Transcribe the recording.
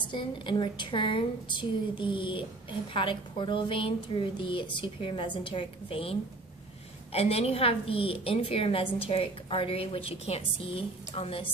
And return to the hepatic portal vein through the superior mesenteric vein. And then you have the inferior mesenteric artery, which you can't see on this.